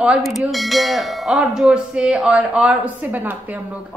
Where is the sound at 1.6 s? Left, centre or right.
Centre.